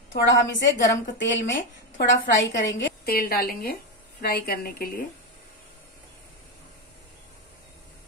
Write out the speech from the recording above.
थोड़ा हम इसे गरम तेल में थोड़ा फ्राई करेंगे। तेल डालेंगे फ्राई करने के लिए।